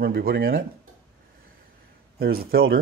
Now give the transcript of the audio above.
We're going to be putting in it. There's the filter.